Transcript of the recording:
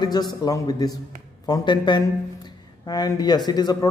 Along with this fountain pen. And yes, it is a product.